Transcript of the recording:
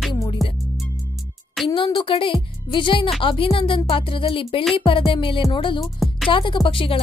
ಮೂಡಿದೆ. ಇನ್ನೊಂದು ಕಡೆ ವಿಜಯ್ನ ಅಭಿನಂದನ್ ಪಾತ್ರದಲ್ಲಿ ಬೆಳ್ಳಿ ಪರದೆ ಮೇಲೆ ನೋಡಲು ಚಾತಕ ಪಕ್ಷಿಗಳ.